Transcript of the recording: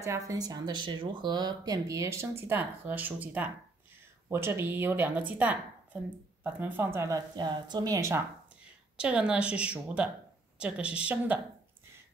大家分享的是如何辨别生鸡蛋和熟鸡蛋。我这里有两个鸡蛋，把它们放在了桌面上。这个呢是熟的，这个是生的。